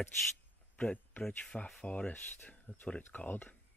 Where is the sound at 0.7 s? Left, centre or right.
Left.